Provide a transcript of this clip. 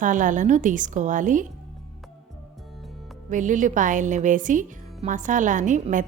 మసాలాలను తీసుకోవాలి. వెల్లుల్లిపాయల్ని వేసి మసాలాని.